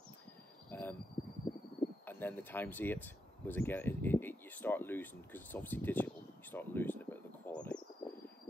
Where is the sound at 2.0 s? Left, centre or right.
Centre.